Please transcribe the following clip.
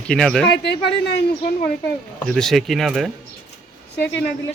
কিনা দেয়? খাইতেই পারি না, আমি ফোন করে পাবো। যদি সে কিনা দেয়? সে কিনা দিলে।